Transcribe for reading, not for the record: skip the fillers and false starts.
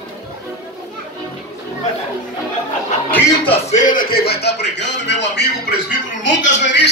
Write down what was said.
Quinta-feira, quem vai estar pregando, meu amigo presbítero Lucas Veríssimo.